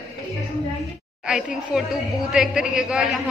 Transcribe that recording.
I think photo booth एक तरीके का। यहाँ।